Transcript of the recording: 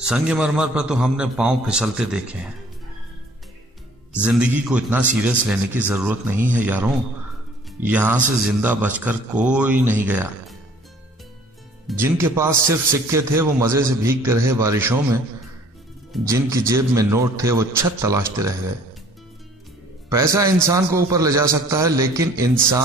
संगमरमर पर तो हमने पांव फिसलते देखे हैं। जिंदगी को इतना सीरियस लेने की जरूरत नहीं है यारों, यहां से जिंदा बचकर कोई नहीं गया। जिनके पास सिर्फ सिक्के थे वो मजे से भीगते रहे बारिशों में, जिनकी जेब में नोट थे वो छत तलाशते रह गए। पैसा इंसान को ऊपर ले जा सकता है, लेकिन इंसान।